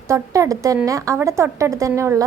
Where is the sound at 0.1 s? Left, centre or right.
Centre.